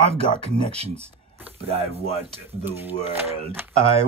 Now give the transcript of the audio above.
I've got connections, but I want the world. I